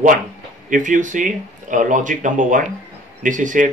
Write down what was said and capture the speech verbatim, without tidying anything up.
one. If you see uh, logic number one, this is a